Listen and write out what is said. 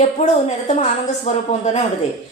ఎప్పుడూ నిరతం ఆనంద స్వరూపంతోనే ఉంటుంది.